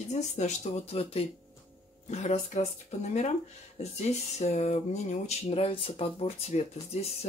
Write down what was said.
Единственное, что вот в этой раскраске по номерам здесь мне не очень нравится подбор цвета. Здесь